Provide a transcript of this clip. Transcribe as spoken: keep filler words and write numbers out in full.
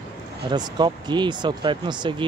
Разкопки и съответно са ги.